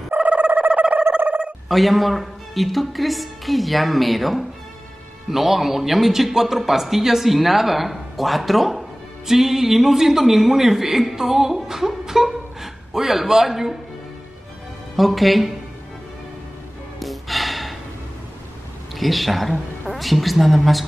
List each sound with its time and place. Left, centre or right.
0.1 s a sound: right
0.7 s a sound: right
1.7 s a man's voice: centre
15.0 s speech: centre
17.0 s music: centre
18.9 s speech: centre